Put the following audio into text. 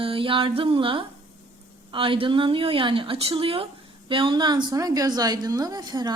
Yardımla aydınlanıyor, yani açılıyor ve ondan sonra göz aydınlığı ve ferah.